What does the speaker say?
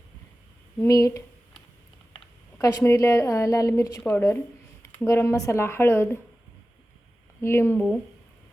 मीठ, काश्मीरी लाल मिरची पावडर, गरम मसाला, हळद, लिंबू.